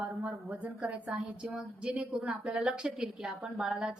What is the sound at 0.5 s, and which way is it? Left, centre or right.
A woman's voice, centre.